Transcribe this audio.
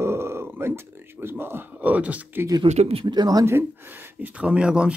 Moment, ich muss mal, oh, das kriege ich bestimmt nicht mit einer Hand hin. Ich traue mir ja gar nicht.